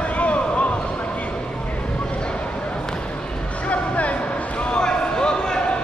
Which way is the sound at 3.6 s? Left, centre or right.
Left.